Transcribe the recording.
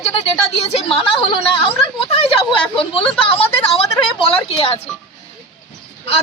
যেটা ডেটা দিয়েছে মানা হলো না, আমরা কোথায় যাব এখন বলুন তো? আমাদের হয়ে বলার কে আছে?